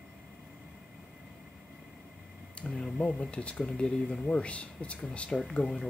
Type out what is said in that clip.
And in a moment, it's going to get even worse. It's going to start going